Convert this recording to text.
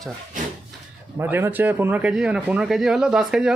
আচ্ছা, মানে যেখানে হচ্ছে 15 কেজি, মানে 15 কেজি হলো 10 কেজি।